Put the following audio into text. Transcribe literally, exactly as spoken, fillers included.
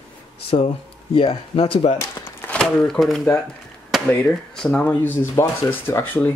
So yeah, not too bad. I'll be recording that later. So now I'm gonna use these boxes to actually